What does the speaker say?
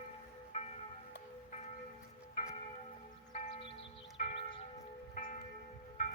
(no speech)